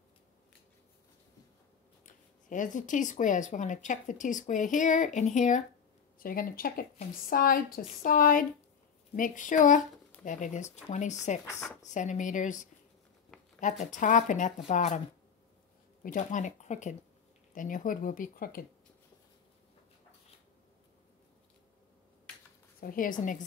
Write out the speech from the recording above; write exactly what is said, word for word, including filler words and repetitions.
Here's the T-squares. We're gonna check the T-square here and here. So you're gonna check it from side to side. Make sure that it is twenty-six centimeters at the top and at the bottom. We don't want it crooked. Then your hood will be crooked. So here's an example.